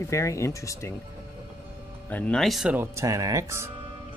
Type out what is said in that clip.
Very interesting. A nice little 10X.